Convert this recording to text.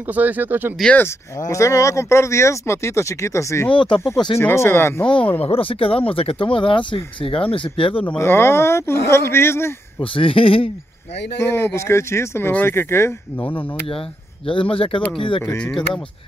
5, 6, 7, 8, 10. Ah. Usted me va a comprar 10 matitas chiquitas, sí. No, tampoco así, no. si No se dan. No, a lo mejor así quedamos, de que tú me das, si gano y si pierdo, no me da nada. Ah, pues está el business. Pues sí. No, pues qué chiste, mejor hay que qué. No, no, no, ya. Ya, es más, ya quedó aquí de que sí quedamos.